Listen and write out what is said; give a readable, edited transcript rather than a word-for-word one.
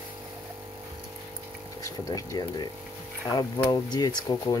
Сейчас, подожди, Андрей. Обалдеть, сколько у